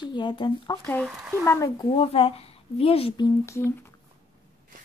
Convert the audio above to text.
1. Ok. I mamy głowę wierzbinki.